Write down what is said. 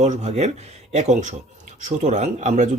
10 ভাগের এক অংশ। সুতরাং আমরা যদি